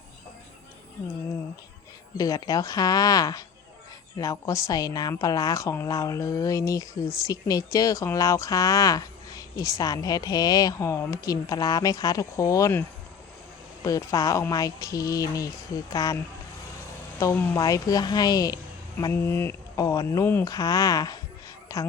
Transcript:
เดือดแล้วค่ะ เราก็ใส่น้ำปลาร้าของเราเลย นี่คือ signature ของเราค่ะ อีสานแท้ๆ หอมกลิ่นปลาร้าไหมคะทุกคน เปิดฝาออกมาอีกที นี่คือการต้มไว้เพื่อให้มันอ่อนนุ่มค่ะ ทั้ง